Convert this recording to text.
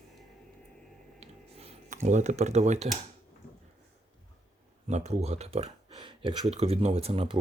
Але тепер давайте напруга тепер. Як швидко відновиться напруга.